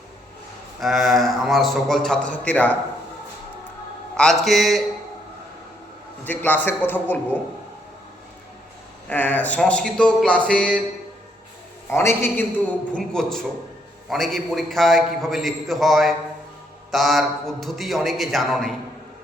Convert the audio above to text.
আমার সকল ছাত্রছাত্রীরা, আজকে যে ক্লাসের কথা বলবো, সংস্কৃত ক্লাসের অনেকেই কিন্তু ভুল করছো। অনেকেই পরীক্ষায় কিভাবে লিখতে হয় তার পদ্ধতি অনেকে জানো নেই।